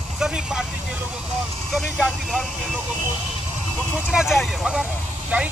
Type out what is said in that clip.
सभी पार्टी के लोगों को, सभी जाति धर्म के लोगों को सोचना चाहिए, मगर कई।